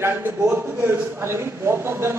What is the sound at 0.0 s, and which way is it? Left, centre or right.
A woman's voice, right.